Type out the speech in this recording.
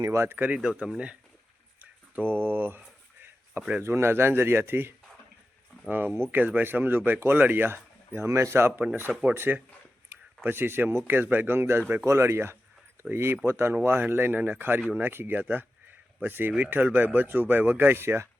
ની વાત કરી દઉં તમને તો આપણે જૂના ઝાંઝરિયાથી મુકેશભાઈ સમજુભાઈ કોલડિયા, એ હંમેશા આપણને સપોર્ટ છે. પછી છે મુકેશભાઈ ગંગદાસભાઈ કોલડિયા, તો એ પોતાનું વાહન લઈને અને ખારિયું નાખી ગયા હતા. પછી વિઠ્ઠલભાઈ બચુભાઈ વઘાસિયા.